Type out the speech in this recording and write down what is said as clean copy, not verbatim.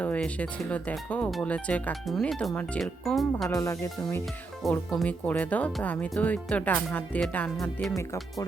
তো এসেছিলো, দেখো ও বলেছে কাকিমুনি তোমার যেরকম ভালো লাগে তুমি ওরকমই করে দাও। তো আমি তো ওই তো ডান হাত দিয়ে মেকআপ করে।